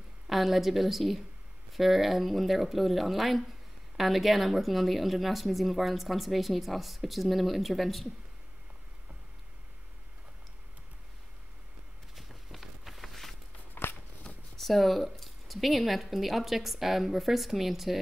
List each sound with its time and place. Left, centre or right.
0.3 s a woman's voice: centre
12.2 s walk: centre
13.8 s a sound: left
14.6 s a woman's voice: centre